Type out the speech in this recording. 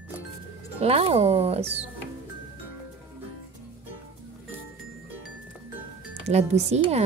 Laos, labu siam.